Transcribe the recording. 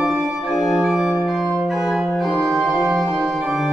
(no speech)